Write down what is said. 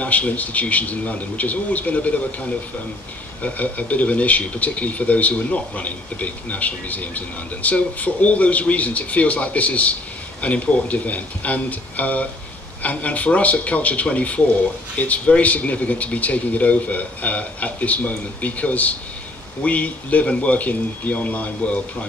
National institutions in London, which has always been a bit of a kind of a bit of an issue, particularly for those who are not running the big national museums in London. So for all those reasons, it feels like this is an important event. And for us at Culture24, it's very significant to be taking it over at this moment, because we live and work in the online world.